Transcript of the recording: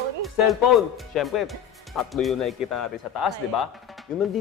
Cellphone. Siyempre, tatlo yung nakikita natin sa taas, di ba? Yung nandito